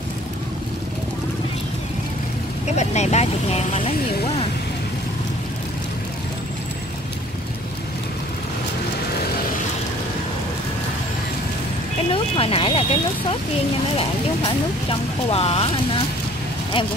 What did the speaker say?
Cái bịch này 30.000 mà nó nhiều quá à. Cái nước hồi nãy là cái nước sốt riêng nha mấy bạn, chứ không phải nước trong khô bò anh ha. Em cũng.